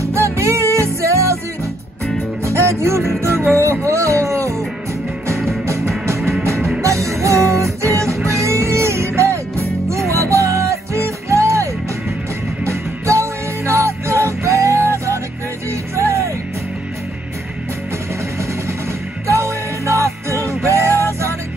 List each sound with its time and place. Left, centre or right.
0.0 s music: right
2.4 s music: right
3.6 s music: right
6.0 s music: right
6.8 s music: right
19.2 s music: right